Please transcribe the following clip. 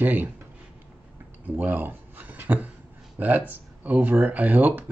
Okay, well, that's over, I hope.